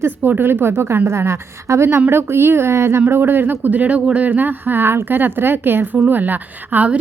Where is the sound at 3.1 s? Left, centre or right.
Right.